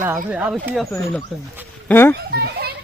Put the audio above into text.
আর কি আছে? হ্যাঁ।